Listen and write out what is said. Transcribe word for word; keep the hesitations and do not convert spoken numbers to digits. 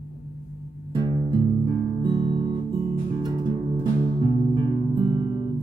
(no speech)